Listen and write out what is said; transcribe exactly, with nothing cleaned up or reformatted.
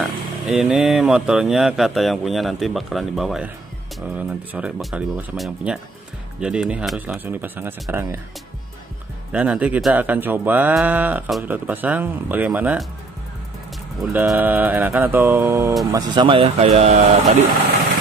Ini motornya kata yang punya nanti bakalan dibawa ya. E, nanti sore bakal dibawa sama yang punya. Jadi ini harus langsung dipasangkan sekarang ya. Dan nanti kita akan coba kalau sudah terpasang bagaimana, udah enakan atau masih sama ya kayak tadi.